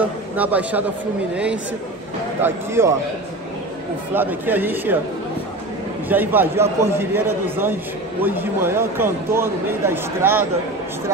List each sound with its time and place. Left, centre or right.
0.0 s a man's voice: centre
4.1 s a man's voice: centre
6.0 s a man's voice: centre